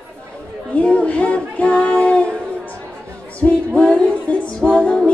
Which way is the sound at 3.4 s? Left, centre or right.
Left.